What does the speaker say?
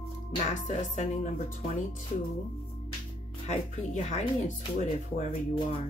Master Ascending number 22. High Priest, you're highly intuitive, whoever you are.